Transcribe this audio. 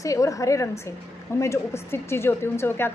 से और हरे रंग से, उनमें जो उपस्थित चीज़ें होती हैं उनसे वो क्या।